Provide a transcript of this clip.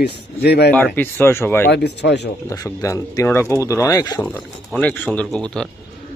যে ভাই per piece 600 ভাই। Per piece 600। দর্শক দেন তিনোটা কবুতর অনেক সুন্দর, অনেক সুন্দর কবুতর।